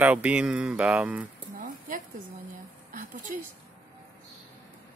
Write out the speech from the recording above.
Bim bam. Но, як то звоня? А, почуєш?